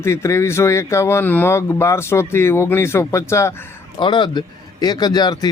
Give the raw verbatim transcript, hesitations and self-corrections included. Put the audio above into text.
ત્રેવીસો એકાવન, મગ બારસોથી ઓગણીસો પચાસ, અડદ એક હજારથી.